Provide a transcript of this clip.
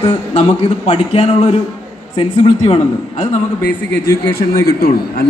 നമുക്കിത് പഠിക്കാനുള്ളൊരു സെൻസിബിലിറ്റി വേണമല്ലോ, അത് നമുക്ക് ബേസിക് എഡ്യൂക്കേഷനിൽ കിട്ടുള്ളൂ.